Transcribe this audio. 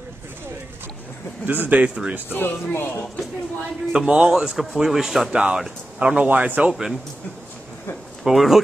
This is day 3 still. The mall is completely shut down. I don't know why it's open, but we're